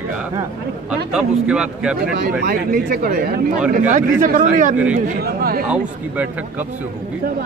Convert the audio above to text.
और तब उसके बाद कैबिनेट बैठेगी और कैबिनेट डिसाइड करेगी हाउस की बैठक कब से होगी।